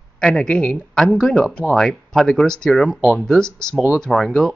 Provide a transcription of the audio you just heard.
And again, I'm going to apply Pythagoras theorem on this smaller triangle.